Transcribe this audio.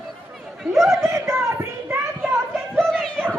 Люди добрі, де б я оце чули.